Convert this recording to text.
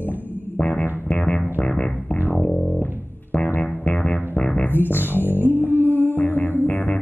Vicini ma.